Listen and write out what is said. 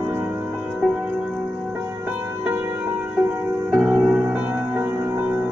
(no speech)